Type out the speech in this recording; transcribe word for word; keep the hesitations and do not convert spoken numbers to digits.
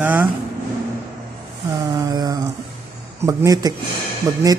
Na uh, magnetic magnetic.